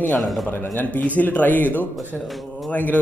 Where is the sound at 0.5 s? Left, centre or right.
Left.